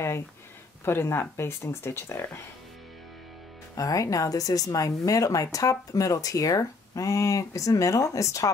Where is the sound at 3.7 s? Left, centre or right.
Left.